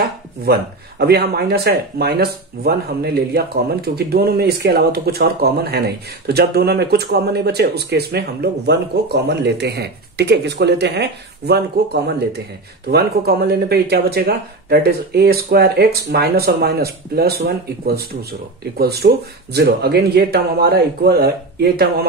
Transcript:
1। अब यहाँ माइनस है, -1 हमने ले लिया कॉमन, क्योंकि दोनों में इसके अलावा तो कुछ और कॉमन है नहीं। तो जब दोनों में कुछ कॉमन नहीं बचे उस केस में हम लोग 1 को कॉमन लेते हैं, ठीक है। किसको लेते हैं, 1 को कॉमन लेते हैं। तो 1 को कॉमन लेने पे क्या बचेगा, that is a square x minus और minus plus 1 equals to 0, equals to 0। Again ये टर्म हमारा इक्वल, ये टर्म।